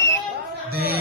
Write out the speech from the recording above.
De.